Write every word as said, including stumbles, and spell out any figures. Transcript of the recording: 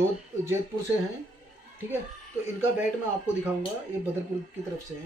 जैतपुर से हैं, ठीक है। तो इनका बैट मैं आपको दिखाऊंगा, ये बदरपुर की तरफ से है।